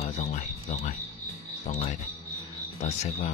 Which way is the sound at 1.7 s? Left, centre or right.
Left.